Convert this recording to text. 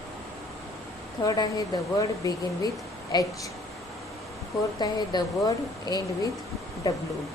Third आहे the word begin with H. Fourth आहे the word end with W.